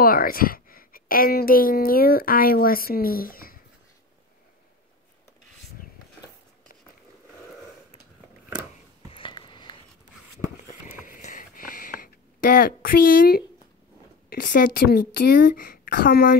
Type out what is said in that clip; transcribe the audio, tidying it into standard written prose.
And they knew I was me. The queen said to me, "Do come on.